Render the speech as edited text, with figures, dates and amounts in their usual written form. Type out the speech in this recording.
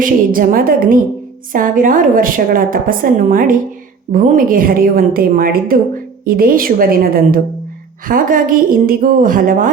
ಋಷಿ ಜಮದಗ್ನಿ ಸಾವಿರಾರು ವರ್ಷಗಳ ತಪಸ್ಸನ್ನು ಮಾಡಿ ಭೂಮಿಗೆ ಹರಿಯುವಂತೆ ಮಾಡಿದ್ದು ಇದೇ ಶುಭ ದಿನದಂದು. ಹಾಗಾಗಿ ಇಂದಿಗೂ ಹಲವಾರು.